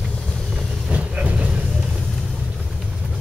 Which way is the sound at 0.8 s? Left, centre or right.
Right.